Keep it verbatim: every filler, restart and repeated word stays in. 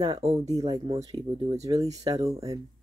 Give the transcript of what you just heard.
Not O D like most people do. It's really subtle and